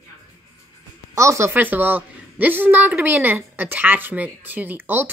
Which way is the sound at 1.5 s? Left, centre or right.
Right.